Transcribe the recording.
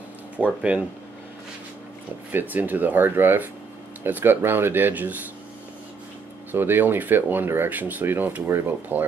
4-pin that fits into the hard drive. It's got rounded edges, so they only fit one direction, so you don't have to worry about